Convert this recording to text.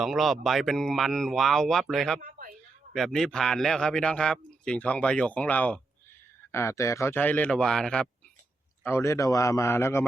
องรอบใบเป็นมันวาววับเลยครับ แบบนี้ผ่านแล้วครับพี่น้องครับกิ่งทองใบหยกของเรา แต่เขาใช้เลดวานะครับ เอาเลดวามาแล้วก็